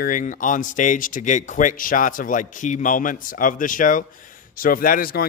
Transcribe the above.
On stage to get quick shots of like key moments of the show. So if that is going